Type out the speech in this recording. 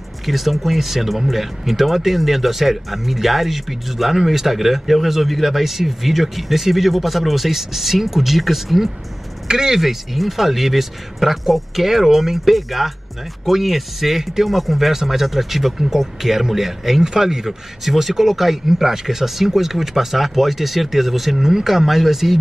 Que eles estão conhecendo uma mulher. Então, atendendo a sério a milhares de pedidos lá no meu Instagram, eu resolvi gravar esse vídeo aqui. Nesse vídeo eu vou passar para vocês 5 dicas incríveis e infalíveis para qualquer homem pegar, né, conhecer e ter uma conversa mais atrativa com qualquer mulher. É infalível. Se você colocar em prática essas 5 coisas que eu vou te passar, pode ter certeza, você nunca mais vai ser